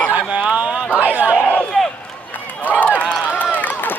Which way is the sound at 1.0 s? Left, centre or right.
Right.